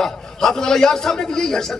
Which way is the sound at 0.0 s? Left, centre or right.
Centre.